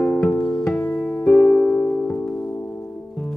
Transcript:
(no speech)